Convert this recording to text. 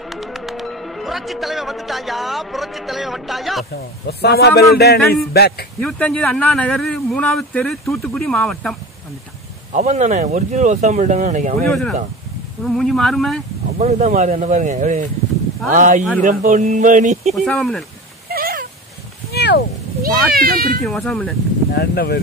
புரட்சி தலைவன் வந்துட்டாயா, புரட்சி தலைவன் வந்துட்டாயா. Osama bin Laden is back. 25 Anna Nagar, 3வது தெரு, தூத்துக்குடி மாவட்டம் வந்துட்டான். அவன் தானே ஒரிஜினல் ஒசாமா பின் லேடன் தான் நினைக்கிறேன். அவன் எடுத்தான். ஒரு மூஞ்சி மாறுமே. அவனுக்கு தான் மாறு. அந்த பாருங்க, எப்படி? ஆயிரம் பொன்மணி. ஒசாமா பின் லேடன் பார்த்து தான் பிரிக்கணும். Osama bin Laden. என்ன?